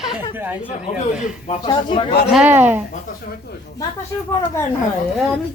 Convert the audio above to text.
হ্যাঁ। বাতাসের পরাগায়ন হয়। আমি।